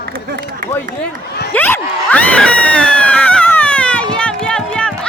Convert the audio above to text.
โอ้ย ยิง ยิง เยี่ยม เยี่ยม เยี่ยม.